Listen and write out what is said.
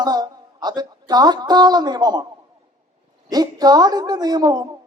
അത് കാട്ടാള നിയമമാണ്. ഈ കാടിന്റെ നിയമവും.